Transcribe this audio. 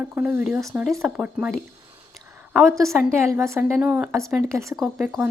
ಮಾಡಿಕೊಂಡು ವೀಡಿಯೋಸ್ ನೋಡಿ ಸಪೋರ್ಟ್ ಮಾಡಿ. ಆವತ್ತು ಸಂಡೇ ಅಲ್ವಾ, ಸಂಡೇನೂ ಹಸ್ಬೆಂಡ್ ಕೆಲ್ಸಕ್ಕೆ ಹೋಗಬೇಕು.